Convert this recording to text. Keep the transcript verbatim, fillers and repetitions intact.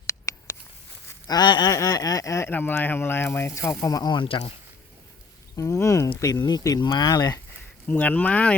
ไอ้ไอ้ไอ้ไอ้ไอ้ทำอะไรทำอะไรทำไมชอบเข้ามาอ้อนจัง อืมกลิ่นนี่กลิ่นม้าเลย เหมือนม้าเลย